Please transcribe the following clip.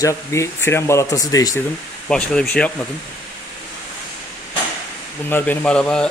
Bir fren balatası değiştirdim. Başka da bir şey yapmadım. Bunlar benim araba.